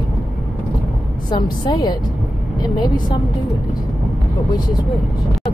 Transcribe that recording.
Some say it, and maybe some do it, but which is which?